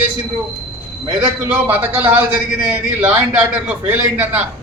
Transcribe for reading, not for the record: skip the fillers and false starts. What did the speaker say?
చేసిండ్రు? మెదక్లో మత కలహాలు జరిగినాయని లా అండ్ ఆర్డర్లో ఫెయిల్ అయిందన్న.